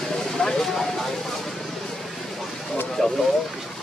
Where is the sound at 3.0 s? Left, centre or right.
Centre.